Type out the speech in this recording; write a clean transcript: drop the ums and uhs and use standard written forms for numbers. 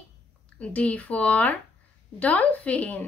D for dolphin.